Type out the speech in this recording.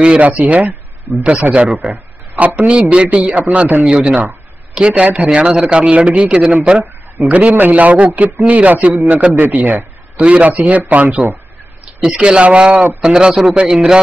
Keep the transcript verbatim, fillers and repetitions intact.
ये राशि है दस हजार रुपये। अपनी बेटी अपना धन योजना के तहत हरियाणा सरकार लड़की के जन्म पर गरीब महिलाओं को कितनी राशि नकद देती है? तो ये राशि है पाँच सौ। इसके अलावा पंद्रह सौ रुपये इंदिरा।